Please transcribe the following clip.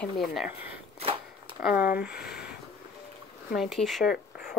Can be in there. My t-shirt.